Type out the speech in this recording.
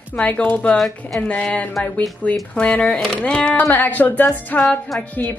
My goal book, and then my weekly planner in there. On my actual desktop, I keep